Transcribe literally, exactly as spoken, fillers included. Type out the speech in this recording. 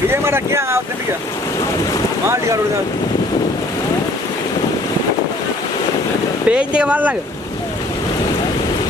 මේ මට කියා ආවත් දෙන්න කියලා. මාල් ටික අඩුවට දාන්න. පේජ් එක මල් ළඟ.